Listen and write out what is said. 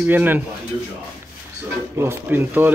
Vienen los pintores.